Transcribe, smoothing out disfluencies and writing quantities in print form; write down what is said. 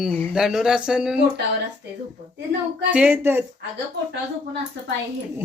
धनुरासन. पोटावर असते झोपून. ते नौका. ते अगं, पोटावर झोपून असं पाय हे.